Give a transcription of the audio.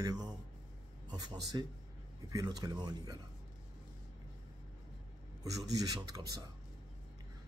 Élément en français et puis un autre élément en lingala. Aujourd'hui, je chante comme ça.